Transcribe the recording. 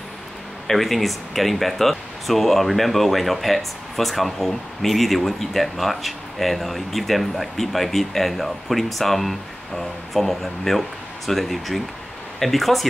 Everything is getting better. So remember, when your pets first come home, maybe they won't eat that much, and you give them like bit by bit and put in some form of like milk so that they drink. And because he